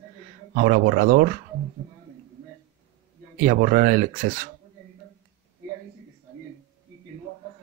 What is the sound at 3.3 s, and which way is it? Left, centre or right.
Speech, right.